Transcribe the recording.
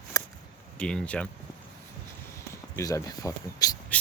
Giyineceğim. Güzel bir farklı.